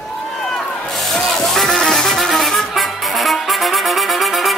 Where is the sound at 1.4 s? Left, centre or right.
Centre.